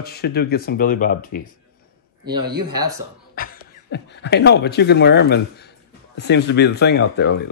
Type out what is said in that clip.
What you should do, get some Billy Bob teeth. You know, you have some. I know, but you can wear them, and it seems to be the thing out there lately.